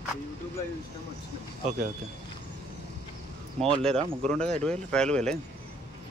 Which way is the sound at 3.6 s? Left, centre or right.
Centre.